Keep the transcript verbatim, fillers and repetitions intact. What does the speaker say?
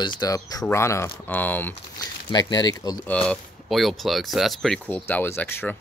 Was the Piranha um, magnetic uh, oil plug, so that's pretty cool. That was extra.